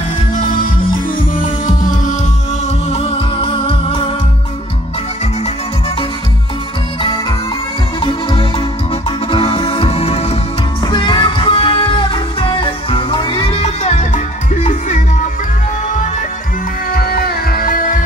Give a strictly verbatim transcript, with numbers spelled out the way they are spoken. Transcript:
Sin verte, sin oírte y sin hablarte.